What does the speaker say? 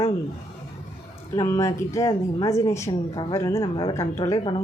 நம்ம கிட்ட அந்த இமேஜினேஷன் பவர் வந்து நம்மளால் கண்ட்ரோலே பண்ண.